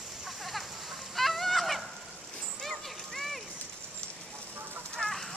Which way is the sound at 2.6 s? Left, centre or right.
Centre.